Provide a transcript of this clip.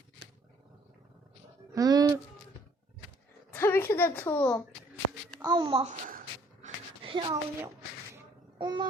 Hı. Tabii ki de tulum. Ama yani ona.